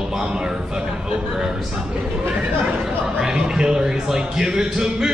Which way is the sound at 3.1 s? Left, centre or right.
Centre.